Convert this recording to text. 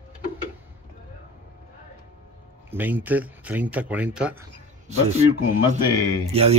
20, 30, 40. Va a subir como más de... Ya.